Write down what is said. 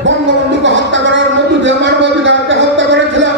বঙ্গবন্ধুকে হত্যা করার মধ্য দিয়ে মানবাধিকারকে হত্যা করেছিল।